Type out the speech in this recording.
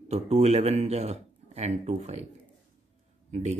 तो 2 11 जा and 2 5 degree.